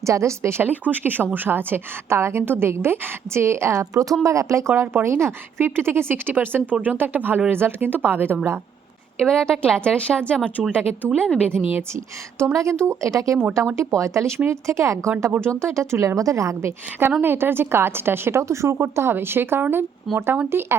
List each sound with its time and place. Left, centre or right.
0.0 s speech: right
3.9 s speech: right
9.1 s a woman's voice: centre
11.5 s speech: right
12.5 s a woman's voice: right